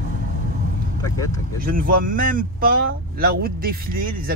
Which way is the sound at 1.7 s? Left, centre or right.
Right.